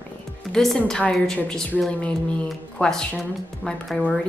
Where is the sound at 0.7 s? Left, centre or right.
Centre.